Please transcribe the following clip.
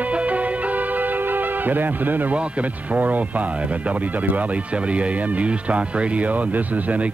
Good afternoon and welcome. It's 4:05 at WWL 870 AM News Talk Radio, and this is an